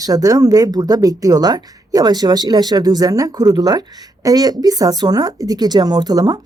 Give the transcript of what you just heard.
Başladım ve burada bekliyorlar. Yavaş yavaş ilaçları da üzerinden kurudular. Bir saat sonra dikeceğim ortalama.